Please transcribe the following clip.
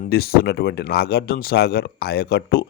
అందిస్తున్నటువంటి నాగార్జున సాగర్ ఆయకట్టు.